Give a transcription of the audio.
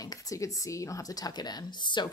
So you could see, you don't have to tuck it in. So